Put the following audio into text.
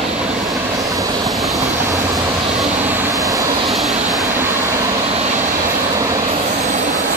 (no speech)